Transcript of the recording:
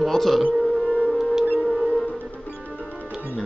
Water.